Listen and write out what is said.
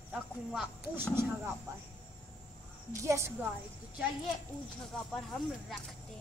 रखूंगा उस जगह पर। यस गाइस, तो चलिए उस जगह पर हम रखते हैं।